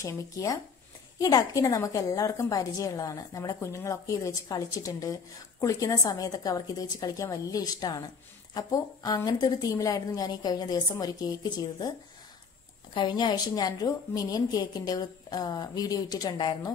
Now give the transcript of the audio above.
ക്ഷമിക്കുക. ഈ ഡക്കിനെ നമുക്ക് എല്ലാവർക്കും പരിചയമുള്ളതാണ്. നമ്മുടെ കുഞ്ഞുങ്ങളൊക്കെ ഇത് വെച്ച് കളിച്ചിട്ടുണ്ട്. കുളിക്കുന്ന സമയത്തൊക്കെ അവർക്ക് ഇത് വെച്ച് കളിക്കാൻ വലിയ ഇഷ്ടമാണ്. അപ്പോൾ അങ്ങനത്തെ ഒരു തീമിലായിരുന്നു ഞാൻ ഈ കഴിഞ്ഞ ദിവസം ഒരു കേക്ക് ചെയ്തത്. കഴിഞ്ഞ ആഴ്ച ഞാനൊരു മിനിയൻ കേക്കിന്റെ ഒരു വീഡിയോ ഇട്ടിട്ടുണ്ടായിരുന്നു.